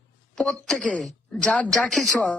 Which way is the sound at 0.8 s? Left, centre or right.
Left.